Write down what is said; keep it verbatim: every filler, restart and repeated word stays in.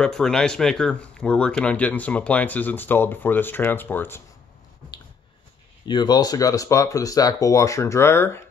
Prep for an ice maker. We're working on getting some appliances installed before this transports. You have also got a spot for the stackable washer and dryer.